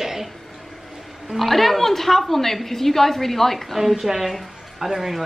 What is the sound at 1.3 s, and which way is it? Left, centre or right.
A woman's voice, centre.